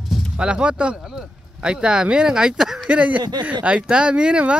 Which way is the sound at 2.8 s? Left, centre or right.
Right.